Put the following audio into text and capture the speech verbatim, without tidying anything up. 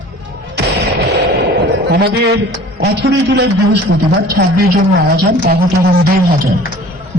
আমাদের আঠারোই জুলাই বৃহস্পতিবার ছাব্বিশ জন মারা যান, আহত হন দেড় হাজার।